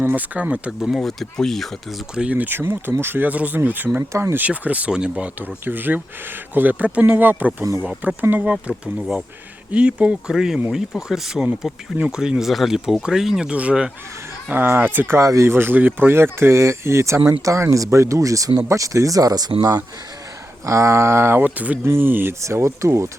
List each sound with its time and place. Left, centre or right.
0.0 s speech: right
0.8 s speech: centre
2.1 s speech: centre
4.1 s speech: right
4.4 s speech: right
5.6 s speech: right
8.4 s speech: centre
14.5 s speech: right
15.1 s speech: right
20.7 s speech: right
21.4 s speech: right
21.8 s speech: right